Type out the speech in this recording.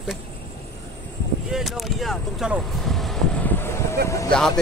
ये लो भैया तुम चलो। यहाँ पे।